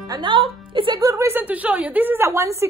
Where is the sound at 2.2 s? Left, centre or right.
Right.